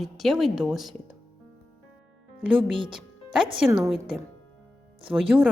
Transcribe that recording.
Життєвий досвід. Любіть та цінуйте свою.